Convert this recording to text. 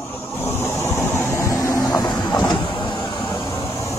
(no speech)